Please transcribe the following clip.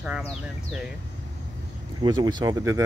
Try them on them too. Who was it we saw that did that?